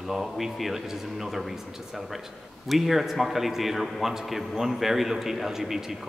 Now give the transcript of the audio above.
Law, we feel it is another reason to celebrate. We here at Smock Alley Theatre want to give one very lucky LGBT